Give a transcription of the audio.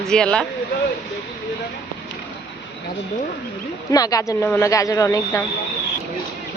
জিয়ালা। না, গাজর নেবো না, গাজর অনেক দাম।